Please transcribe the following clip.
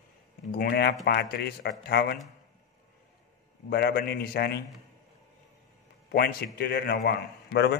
ગુણ્યા 3558 બરાબરની નિશાની 0.7799, બરાબર.